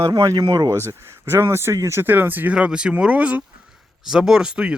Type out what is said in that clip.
Нормальні морози. Вже в нас сьогодні 14 градусів морозу. Забор стоїть.